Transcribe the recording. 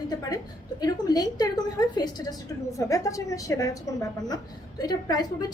নিতে পারে। তো এরকম লেন্থটা এরকমই হবে, ফেসটা জাস্ট একটু লুজ হবে। তাছাড়া এখানে সেলাই আছে, কোনো ব্যাপার না। তো এটার প্রাইস পড়বে।